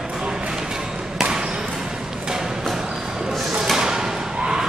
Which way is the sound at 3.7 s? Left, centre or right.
Centre.